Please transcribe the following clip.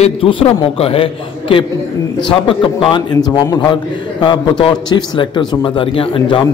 ये दूसरा मौका है कि साबिक कप्तान इंजमाम उल हक बतौर चीफ सेलेक्टर जिम्मेदारियां अंजाम।